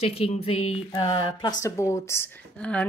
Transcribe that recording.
Sticking the plasterboards and